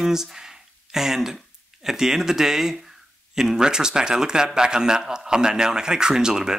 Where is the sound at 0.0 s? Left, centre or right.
Centre.